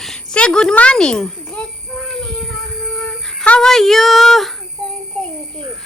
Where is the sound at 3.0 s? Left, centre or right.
Centre.